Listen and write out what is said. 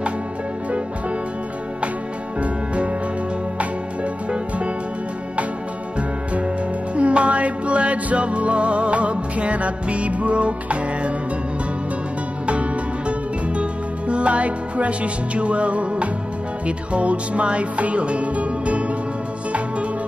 My pledge of love cannot be broken. Like precious jewel, it holds my feelings.